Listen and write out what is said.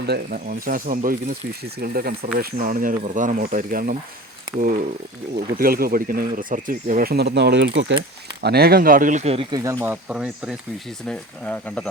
വംശനാശം സംഭവിക്കുന്ന സ്പീഷീസുകളുടെ കൺസർവേഷനാണ് ഞാൻ പ്രധാന മോട്ടായിട്ട്. കാരണം കുട്ടികൾക്ക് പഠിക്കുന്ന റിസർച്ച് ഗവേഷണം നടത്തുന്ന ആളുകൾക്കൊക്കെ അനേകം കാടുകൾ കയറി കഴിഞ്ഞാൽ മാത്രമേ ഇത്രയും സ്പീഷീസിനെ കണ്ടെത്താൻ.